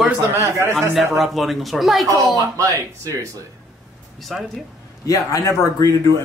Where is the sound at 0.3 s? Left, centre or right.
Right.